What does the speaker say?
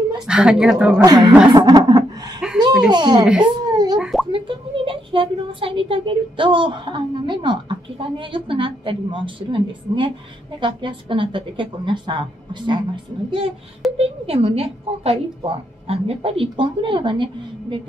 ましたよ。ありがとうございます。ねえ、嬉しいです。こめかみにね、ヒアルロン酸入れてあげると、目の開きがね、良くなったりもするんですね。目が開きやすくなったって結構皆さんおっしゃいますので、そういった意味でもね、今回1本、やっぱり1本ぐらいはね、入れて